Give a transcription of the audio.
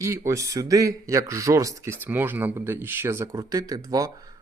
І ось сюди, як жорсткість, можна буде іще закрутити два.